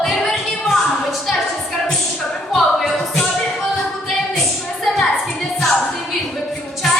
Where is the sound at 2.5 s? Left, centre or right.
Centre.